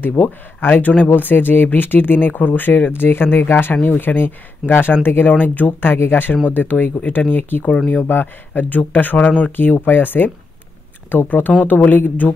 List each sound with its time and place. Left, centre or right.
0.0 s speech: left
5.3 s speech: left
5.8 s speech: left